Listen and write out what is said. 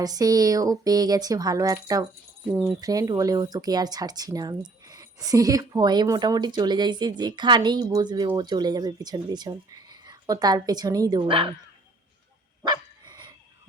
সে ও পেয়ে গেছে ভালো একটা ফ্রেন্ড বলে ও তোকে আর ছাড়ছি না আমি। সে ভয়ে মোটামুটি চলে যায়, সে যেখানেই বসবে ও চলে যাবে পেছন পেছন, ও তার পেছনেই দৌড়াবে।